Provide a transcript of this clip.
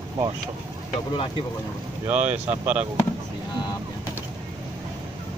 Mosok. 20 lagi pokoknya, Bos. Ya wis sabar aku. Siap ya.